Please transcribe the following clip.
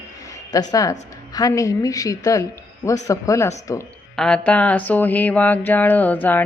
तसाच हा नेहमी शीतल व सफल असतो. आता असो हे वाग्जाळ.